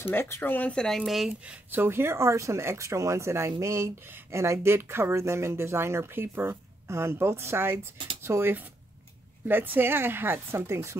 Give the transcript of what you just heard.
Some extra ones that I made. So here are some extra ones that I made, and I did cover them in designer paper on both sides. So if, let's say I had something small.